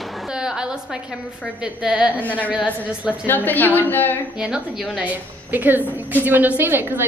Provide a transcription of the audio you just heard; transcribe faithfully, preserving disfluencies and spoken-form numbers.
So I lost my camera for a bit there, and then I realized I just left it in the car. Not that you would know. Yeah, not that you would know, because because you wouldn't have seen it, because I